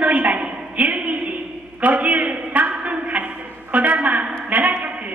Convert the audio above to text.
乗り場に12時53分発こだま700。